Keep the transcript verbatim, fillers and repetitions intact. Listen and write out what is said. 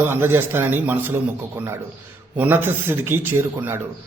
అందజేస్తానని మనసులో మొక్కుకున్నాడు. ఉన్నత స్థితికి చేరుకున్నాడు.